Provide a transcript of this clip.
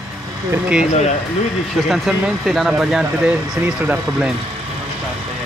Perché Allora, lui dice sostanzialmente l'anabbagliante sinistro dà problemi.